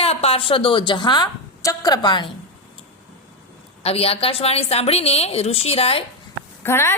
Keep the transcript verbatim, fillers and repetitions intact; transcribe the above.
પાર્ષદો જહાં ચક્રપાણી. આવી આકાશવાણી સાંભળીને ઋષિરાય ઘણા.